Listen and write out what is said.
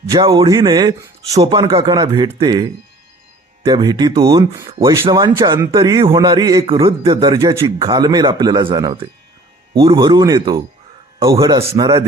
ज्या ओढीने सोपान काकांना भेटते, त्या भेटीतून वैष्णवांच्या अंतरी होणारी एक हृदय दर्जाची घालमेल आपल्याला जाणवते. ऊर भरून येतो. अवघड असणारा.